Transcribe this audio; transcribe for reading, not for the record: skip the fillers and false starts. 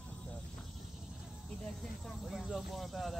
He doesn't turn Well, you know more about.